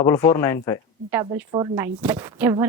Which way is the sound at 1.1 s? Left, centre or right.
Centre.